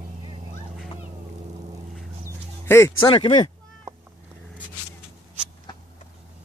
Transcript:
Hey, Sunner, come here.